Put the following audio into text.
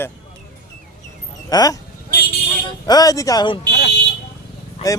হ্যাঁ, এইদিকে আহুন। এই।